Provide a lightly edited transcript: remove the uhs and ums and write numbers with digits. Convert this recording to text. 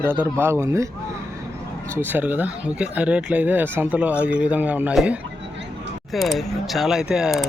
Brother బాగుంది, చూశారు కదా. ఓకే, రేట్లు అయితే సంతలో ఈ విధంగా ఉన్నాయి. అయితే చాలా అయితే.